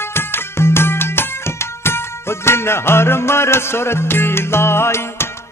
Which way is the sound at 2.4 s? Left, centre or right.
Left.